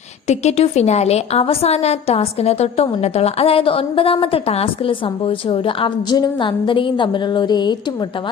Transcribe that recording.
Ticket to finale അവസാന ടാസ്കിന് തൊട്ട് മുന്നത്തുള്ള, അതായത് 9ാമത്തെ ടാസ്കിൽ സംഭവിച്ച ഒരു അർജുനും നന്ദനയും തമ്മിലുള്ള ഒരു ഏറ്റുമുട്ടം.